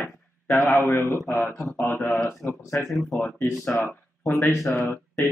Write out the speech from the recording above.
Then I will talk about the signal processing for this point-based.